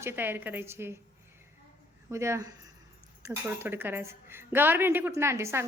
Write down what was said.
तयारी करायची उद्या, तर थोडं थोडं करायचं. गवार भेंडी कुठून आणली सांग.